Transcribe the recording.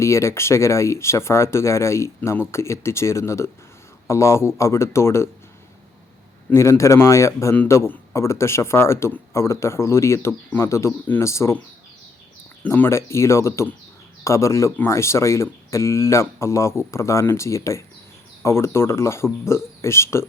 വലിയ രക്ഷകരായി, ഷഫാഅത്തുകാരായി നമുക്ക് എത്തിച്ചേരുന്നത്. അള്ളാഹു അവിടുത്തോട് നിരന്തരമായ ബന്ധവും അവിടുത്തെ ഷഫാഅത്തും അവിടുത്തെ ഹുളൂരിയത്തും മദദും നസ്റും നമ്മുടെ ഈ ലോകത്തും ഖബറിലും മഹ്ശറയിലും എല്ലാം അള്ളാഹു പ്രദാനം ചെയ്യട്ടെ. അവിടുത്തോടുള്ള ഹുബ്ബ്, ഇഷ്ഖ്.